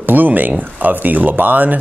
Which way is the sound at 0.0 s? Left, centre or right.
Right.